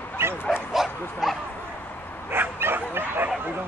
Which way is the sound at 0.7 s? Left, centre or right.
Centre.